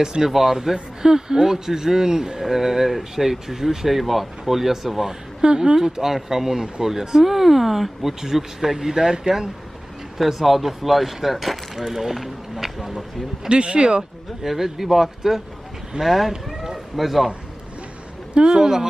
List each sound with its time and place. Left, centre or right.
0.0 s a man's voice: centre
5.4 s a man's voice: right
10.2 s speech: centre
13.5 s speech: right
14.4 s speech: centre
16.5 s cat: centre
18.4 s a man's voice: centre